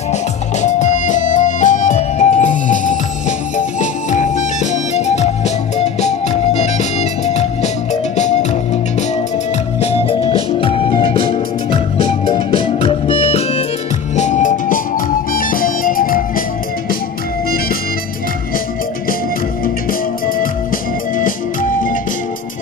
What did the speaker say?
(no speech)